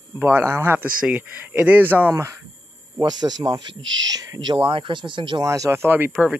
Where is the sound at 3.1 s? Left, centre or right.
Right.